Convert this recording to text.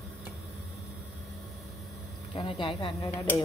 Cho nó chảy ra rồi nó đều.